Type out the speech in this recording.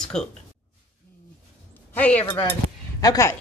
Cooked. Hey everybody. Okay.